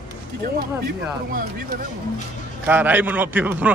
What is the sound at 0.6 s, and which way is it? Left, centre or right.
Speech, right.